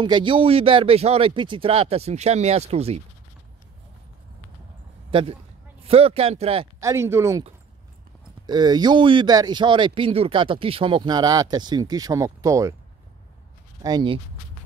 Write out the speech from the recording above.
Egy jó überbe, és arra egy picit ráteszünk, semmi exkluzív. Tehát fölkentre elindulunk, jó über, és arra egy pindurkát a kis homoknál ráteszünk, kis homoktól. Ennyi.